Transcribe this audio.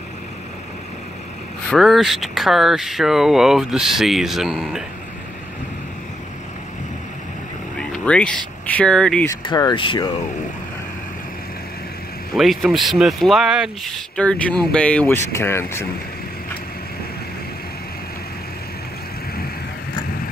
First car show of the season. The Race Charities Car Show. Latham Smith Lodge, Sturgeon Bay, Wisconsin.